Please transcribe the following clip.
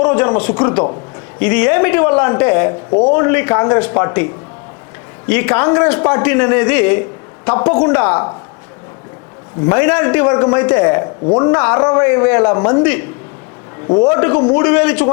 పూర్వజన్మ సుకృతం. ఇది ఏమిటి వల్ల అంటే ఓన్లీ కాంగ్రెస్ పార్టీ. ఈ కాంగ్రెస్ పార్టీని అనేది తప్పకుండా మైనారిటీ వర్గం అయితే ఉన్న 60,000 మంది ఓటుకు 3,000 ఇచ్చి.